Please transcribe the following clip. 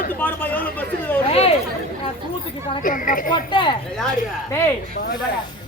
பாருப்பா எவ்வளவு பஸ். ஏய், நான் சூத்துக்கு கணக்கு வந்து போட்டேன். யாரு? டேய், இங்க வாடா.